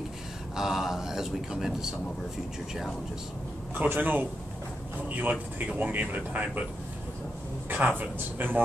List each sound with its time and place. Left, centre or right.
0.6 s a man's voice: centre
3.7 s speech: right
7.7 s speech: centre